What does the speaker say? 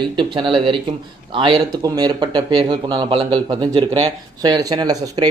YouTube channel இது வரைக்கும் 1000க்கும் மேற்பட்ட பேர்களுக்கு உண்டான பலன்கள் பதிஞ்சிருக்கிறேன். ஸோ என்னோட சேனலை சப்ஸ்கிரைப்.